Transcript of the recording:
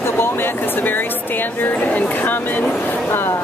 The WOMAC is a very standard and common